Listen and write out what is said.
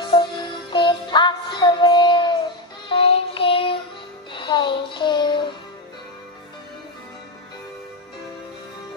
Thank you. Thank you.